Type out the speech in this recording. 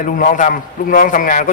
ลูกน้องทำลูกน้องทำงานก็